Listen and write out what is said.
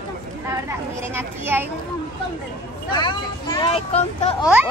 La verdad, miren, aquí hay un montón de dinosaurios. Aquí hay con todo.